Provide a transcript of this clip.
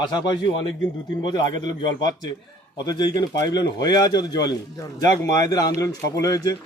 পাশাপাশি অনেকদিন 2-3 বছর আগে তো লোক জল পাচ্ছে, অথচ এইখানে পাইপলাইন হয়ে আছে, অত জল নেই। যাক, মায়েদের আন্দোলন সফল হয়েছে।